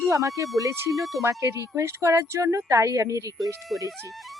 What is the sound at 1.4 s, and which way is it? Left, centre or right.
Speech, right.